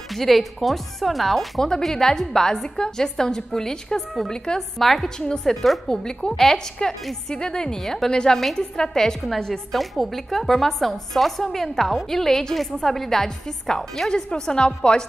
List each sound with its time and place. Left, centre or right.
0.1 s speech: centre
4.6 s a woman's voice: centre; by 7.8 s left
7.8 s speech: centre
8.1 s a woman's voice: left
9.5 s speech: centre
14.1 s a woman's voice: left